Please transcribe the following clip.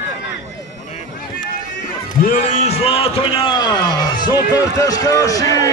Ili Zlatonja, super teškaši.